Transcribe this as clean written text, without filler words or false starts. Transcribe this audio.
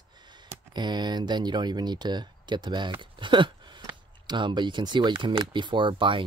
And then you don't even need to get the bag. But you can see what you can make before buying.